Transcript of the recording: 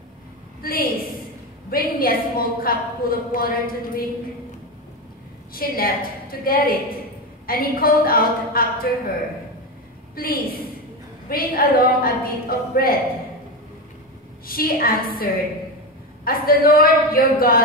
"Please bring me a small cup full of water to drink." She left to get it, and he called out after her, "Please bring along a bit of bread." She answered, "As the Lord your God